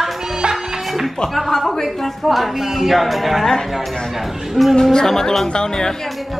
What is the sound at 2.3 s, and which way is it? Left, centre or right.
Music, centre.